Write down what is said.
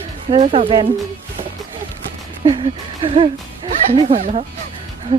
ไดโนเสาร์แบน นี่หัวเราะ